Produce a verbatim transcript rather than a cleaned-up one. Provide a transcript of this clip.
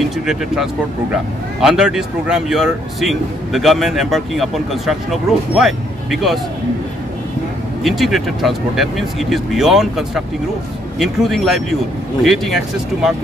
Integrated Transport Program. Under this program, you are seeing the government embarking upon construction of road. Why? Because integrated transport, that means it is beyond constructing roads, including livelihood, creating access to market.